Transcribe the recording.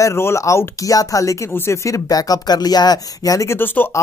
Roll out किया था, लेकिन उसे फिर बैकअप कर लिया है। यानी कि दोस्तों।